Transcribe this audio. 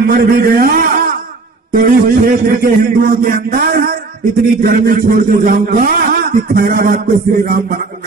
मर भी गया तो इस क्षेत्र के हिंदुओं के अंदर इतनी गर्मी छोड़ के जाऊंगा कि खैराबाद को श्री राम बना।